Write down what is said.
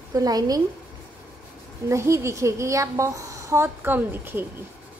तो लाइनिंग नहीं दिखेगी या बहुत कम दिखेगी।